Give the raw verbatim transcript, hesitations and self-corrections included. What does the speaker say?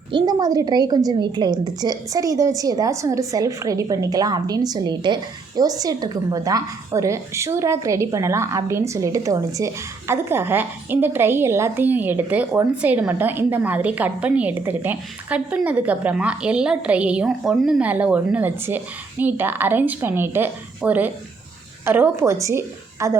இந்த மாதிரி ட்ரை கொஞ்சம் வீட்டில் இருந்துச்சு. சரி, இதை வச்சு ஏதாச்சும் ஒரு செல்ஃப் ரெடி பண்ணிக்கலாம் அப்படின்னு சொல்லிட்டு யோசிச்சுட்டு இருக்கும்போது தான் ஒரு shoe rack ready பண்ணலாம் அப்படின்னு சொல்லிட்டு தோணுச்சு. அதுக்காக இந்த ட்ரை எல்லாத்தையும் எடுத்து ஒன் சைடு மட்டும் இந்த மாதிரி கட் பண்ணி எடுத்துக்கிட்டேன். கட் பண்ணதுக்கப்புறமா எல்லா ட்ரையையும் ஒன்று மேலே ஒன்று வச்சு நீட்டாக அரேஞ்ச் பண்ணிவிட்டு ஒரு ரோப் வச்சு அதை.